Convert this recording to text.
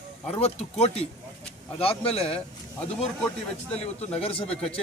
60 ಕೋಟಿ, ಅದಾದ್ಮೇಲೆ 13 ಕೋಟಿ ವೆಚ್ಚದಲ್ಲಿ ಇವತ್ತು ನಗರಸಭೆ ಕಚೇರಿ.